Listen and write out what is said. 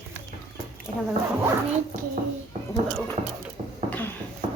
এখানে দাঁড়াও। এখানে দাঁড়াও।